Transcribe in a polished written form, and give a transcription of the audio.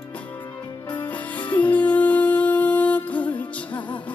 누굴.